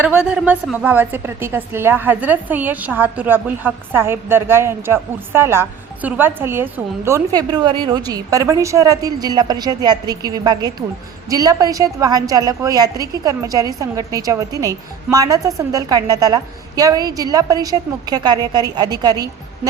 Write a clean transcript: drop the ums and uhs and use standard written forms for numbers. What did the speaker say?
सर्वधर्म समभावाचे प्रतीक असलेल्या हजरत सय्यद शाह तुराबुल हक साहेब दर्गा यांच्या उर्साला सुरुवात झाली असून 2 फेब्रुवारी रोजी परभणी शहरातील जिल्हा परिषद यात्रिकी विभाग येथून जिल्हा परिषद वाहन चालक व यात्रिकी कर्मचारी संघटनेच्या वतीने मानाचा संदल काढण्यात आला. यावेळी जिल्हा परिषद मुख्य कार्यकारी अधिकारी.